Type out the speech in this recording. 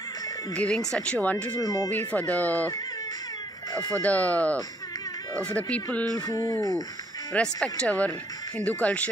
Giving such a wonderful movie for the people who respect our Hindu culture.